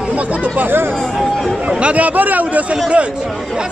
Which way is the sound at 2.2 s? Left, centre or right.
Right.